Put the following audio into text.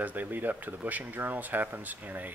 As they lead up to the bushing journals happens in a